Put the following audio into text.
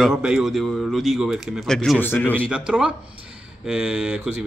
Vabbè, io lo dico perché mi fa piacere se mi venite a trovare. Così.